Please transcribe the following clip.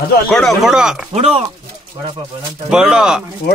ಕೊಡು ಕೊಡು ಕೊಡು. ಬಡ.